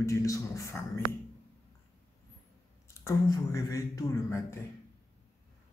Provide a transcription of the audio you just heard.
Dire nous sommes en famille. Quand vous vous réveillez tôt le matin,